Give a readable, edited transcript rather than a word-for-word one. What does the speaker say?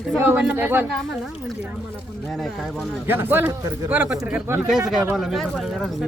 नाही नाही, काय बोलणार? बोला बोला पत्रकार, बोला. मी कायच काय बोला, मी पत्रकार.